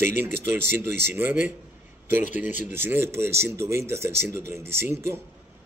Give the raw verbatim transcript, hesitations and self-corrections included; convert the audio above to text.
Tehilim, que es todo el ciento diecinueve, todos los Tehilim ciento diecinueve, después del ciento veinte hasta el ciento treinta y cinco.